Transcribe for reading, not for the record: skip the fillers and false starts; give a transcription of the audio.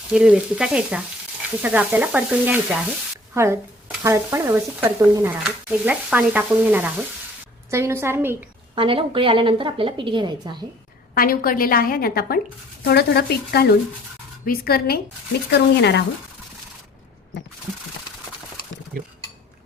हिरवी मिरचीचा ठेचा, हे सगळं आपल्याला परतून घ्यायचं आहे. हळद हळद पण व्यवस्थित परतून घेणार आहोत. एक ग्लास पाणी टाकून घेणार आहोत. चवीनुसार मीठ. पाण्याला उकळी आल्यानंतर आपल्याला पीठ घ्यायचं आहे. पाणी उकडलेलं आहे आणि आता आपण थोडं थोडं पीठ घालून विस्करने मिक्स करून घेणार आहोत.